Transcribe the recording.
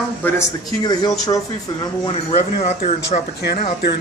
But it's the King of the Hill trophy for the number one in revenue out there in Tropicana, out there in